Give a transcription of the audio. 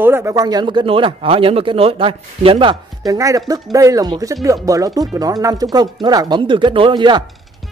Nối này, bé Quang nhấn vào kết nối này. Đó, nhấn vào kết nối đây, nhấn vào thì ngay lập tức đây là một cái chất lượng Bluetooth của nó 5.0, nó đã bấm từ kết nối gì à.